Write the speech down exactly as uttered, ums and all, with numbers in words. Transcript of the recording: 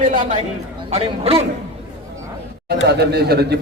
नाही आणि म्हणून आदरणीय शरदजी.